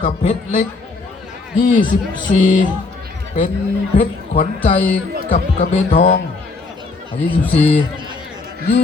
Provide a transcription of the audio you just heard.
กับเพชรเล็ก 24 เป็นเพชรขวัญใจกับกระเบนทอง 24